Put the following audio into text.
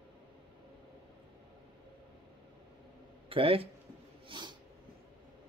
Okay.